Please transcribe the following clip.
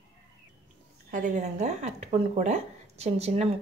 అదేవిధంగా అరటిపండు కూడా చిన్న చిన్న.